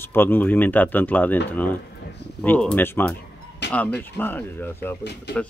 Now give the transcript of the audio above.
Se pode movimentar tanto lá dentro, não é? Mexe mais. Ah, mexe mais, já sabe.